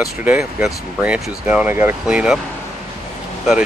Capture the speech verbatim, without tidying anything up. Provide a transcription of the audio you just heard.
Yesterday, I've got some branches down I gotta clean up. Thought I'd